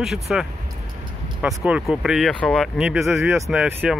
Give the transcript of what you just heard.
Получится, поскольку приехала небезызвестная всем.